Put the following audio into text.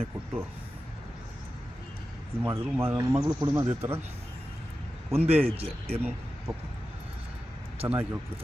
ಕೊಟ್ಟು ಇದು ಮಾಡಿದ್ರು. ನನ್ನ ಮಗಳು ಕೂಡ ಅದೇ ಥರ ಒಂದೇ ಹೆಜ್ಜೆ ಏನು ಪಾಪ ಚೆನ್ನಾಗಿ ಹೇಳ್ಕೊಡ್ತಾರೆ.